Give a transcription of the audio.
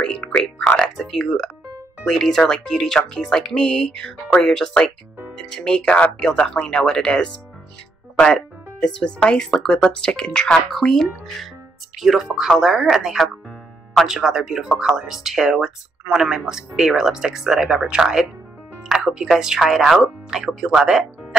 Great, great product. If you ladies are like beauty junkies like me, or you're just like into makeup, you'll definitely know what it is. But this was Vice Liquid Lipstick in Trap Queen. It's a beautiful color, and they have a bunch of other beautiful colors too. It's one of my most favorite lipsticks that I've ever tried. I hope you guys try it out. I hope you love it.